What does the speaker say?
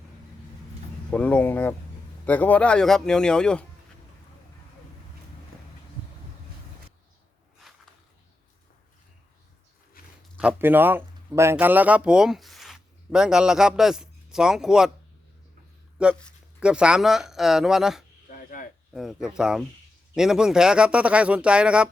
ผลลงนะครับ แต่ก็พอได้อยู่ครับ เหนียวเหนียวๆอยู่ ครับพี่น้องแบ่งกันแล้วครับผม แบ่งกันแล้วครับได้2 ขวด เกือบสามนะนวัดนะ ใช่ใช่ เออเกือบสามนี่น้ำผึ้งแท้ครับ ถ้าใครสนใจนะครับ